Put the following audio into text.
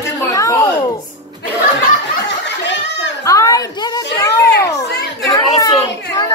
No. I didn't know. And also, Turn